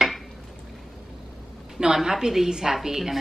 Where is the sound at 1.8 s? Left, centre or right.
Right.